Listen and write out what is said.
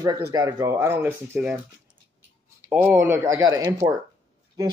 Records got to go. I don't listen to them. Oh, look, I got to import. This.